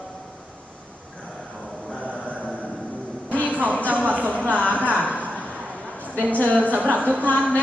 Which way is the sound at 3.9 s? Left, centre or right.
Right.